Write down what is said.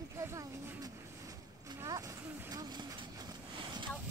Because I am not.